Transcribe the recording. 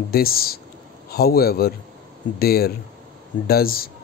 This, however, there does.